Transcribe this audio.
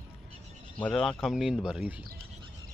मेरे आँख में नींद भर रही थी।